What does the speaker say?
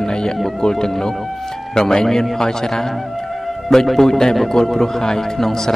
នេយ្យបុគ្គលទាំងនោះរមែងមានផលច្រើន ដូចពូជដែលបុគ្គលព្រោះហើយក្នុងស្រ។